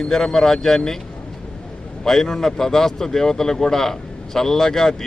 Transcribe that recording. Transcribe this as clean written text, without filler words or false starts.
ఇందిరమ్మ రాజ్యాన్ని పైనున్న తదాస్తు దేవతలు కూడా చల్లగా.